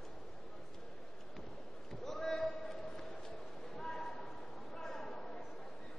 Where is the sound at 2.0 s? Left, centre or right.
Centre.